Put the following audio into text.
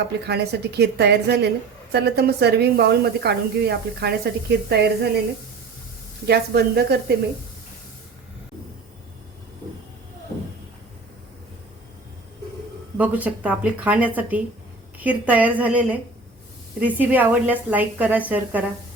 आपले खाण्यासाठी खीर तयार झालेले. चला तर मग सर्विंग बाउलमध्ये काढून घेऊया. आपले खाण्यासाठी खीर तयार झालेले. गॅस बंद करते मी. बघू शकता, आपले खाण्यासाठी खीर तयार झालेले. रेसिपी आवडल्यास लाईक करा, शेअर करा.